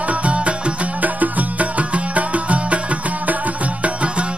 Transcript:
(no speech)